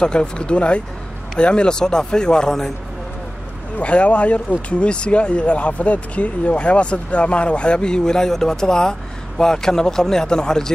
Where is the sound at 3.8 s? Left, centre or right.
Left.